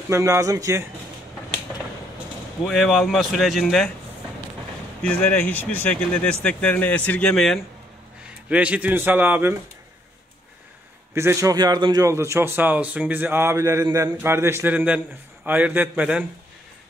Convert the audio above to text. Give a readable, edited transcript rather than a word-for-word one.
Etmem lazım ki bu ev alma sürecinde bizlere hiçbir şekilde desteklerini esirgemeyen Reşit Ünsal abim bize çok yardımcı oldu. Çok sağ olsun. Bizi abilerinden, kardeşlerinden ayırt etmeden.